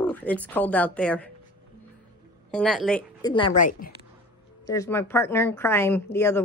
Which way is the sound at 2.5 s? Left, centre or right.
Centre.